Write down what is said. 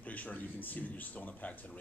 Picture, and you can see that you're still in the Pac-10.